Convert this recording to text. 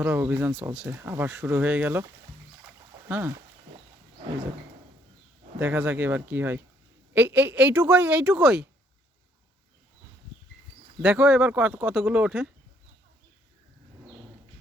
অভিযান চলছে, আবার শুরু হয়ে গেল। হ্যাঁ, এই যে দেখা যাক এবার কি হয়। এই এই এইটুকুই এইটুকুই দেখো এবার কতগুলো ওঠে।